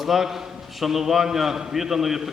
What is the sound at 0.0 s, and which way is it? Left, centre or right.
A man's voice, centre.